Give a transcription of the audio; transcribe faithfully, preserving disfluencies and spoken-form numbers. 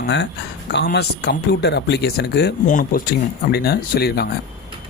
Commerce computer அப்ளிகேஷனுக்கு மூணு posting அப்படின்னு சொல்லியிருக்காங்க.